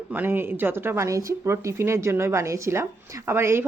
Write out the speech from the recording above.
মানে যতটা বানিয়েছি পুরো টিফিনের জন্যই বানিয়েছিলাম। আবার এই।